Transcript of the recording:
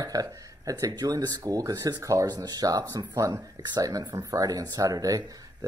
I had to take Julian to school because his car's in the shop. Some fun excitement from Friday and Saturday.